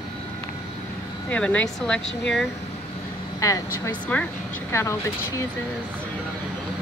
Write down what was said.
We have a nice selection here at ChoiceMart. Check out all the cheeses.